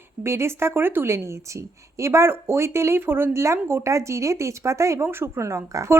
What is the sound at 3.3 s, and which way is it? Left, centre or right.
Speech, right.